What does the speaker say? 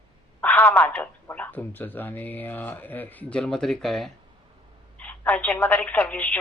हा, माझंच, बोला. तुमचंच. आणि जन्मतारीख काय आहे? जन्मतारीख 26.